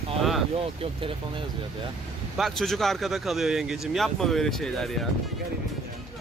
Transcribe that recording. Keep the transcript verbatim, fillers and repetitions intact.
Ha. Yok yok, telefona yazıyordu ya. Bak çocuk arkada kalıyor yengecim. Yapma böyle şeyler ya. Garibim ya.